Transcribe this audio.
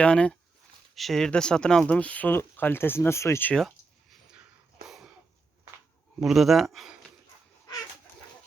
Yani şehirde satın aldığımız su kalitesinde su içiyor. Burada da.